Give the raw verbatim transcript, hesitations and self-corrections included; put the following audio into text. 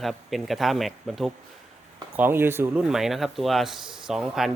ครับเป็นกระทะแม็กบรรทุก ของอีซูรุ่นใหม่นะครับ ตัว สองพัน